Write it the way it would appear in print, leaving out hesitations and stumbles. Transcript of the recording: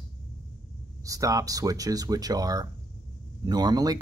Stop switches, which are normally